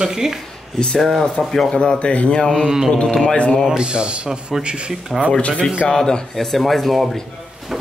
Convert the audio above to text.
Aqui? Isso é a tapioca da terrinha, é um produto mais nobre, cara. Nossa, fortificado. Fortificada. Essa é mais nobre.